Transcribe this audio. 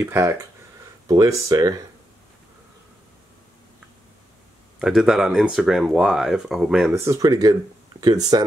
Pack blister. I did that on Instagram Live. Oh man, this is pretty good scent.